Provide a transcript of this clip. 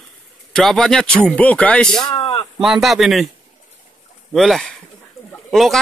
Dapatnya jumbo, guys. Mantap ini. Walah.